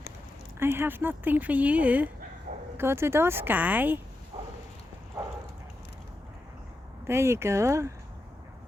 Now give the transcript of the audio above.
I have nothing for you. Go to those guy. There you go.